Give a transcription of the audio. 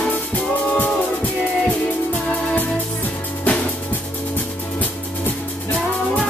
Forgave my sins. Now.